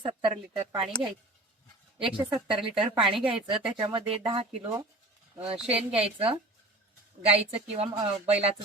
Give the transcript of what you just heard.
70 litre पाणी घ्यायचं, 170 litre पाणी घ्यायचं, त्याच्यामध्ये 10 किलो शेण घ्यायचं, गाईचं किंवा बैलाचं.